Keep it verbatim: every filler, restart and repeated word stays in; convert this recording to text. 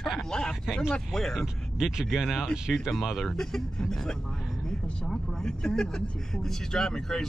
Turn left. Turn left where? Get your gun out and shoot the mother. Make a sharp right turn onto She's driving me crazy.